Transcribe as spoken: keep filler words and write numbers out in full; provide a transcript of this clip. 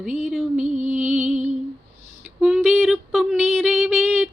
விடுமே. உம் விருப்பம் நிறைவேற்ற.